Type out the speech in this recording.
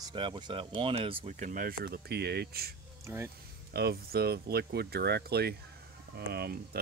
Establish that. One is we can measure the pH of the liquid directly.